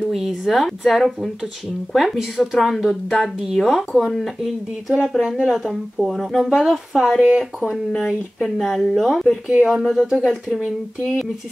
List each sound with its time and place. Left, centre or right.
0.1 s speech: centre
8.0 s speech: centre
10.0 s speech: centre